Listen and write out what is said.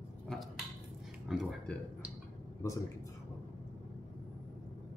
عنده واحد البلاصة اللي كيتخوى.